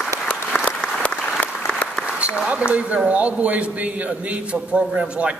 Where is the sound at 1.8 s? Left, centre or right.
Left.